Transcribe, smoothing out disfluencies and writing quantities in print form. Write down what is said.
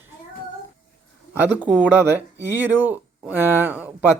അത് കൂടാതെ ഈ ഒരു